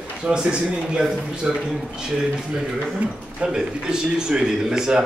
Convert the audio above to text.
Sonra sesini inceltip yükselttiğin şeye ritme göre, değil mi? Tabii bir de şeyi söyleyelim. Mesela.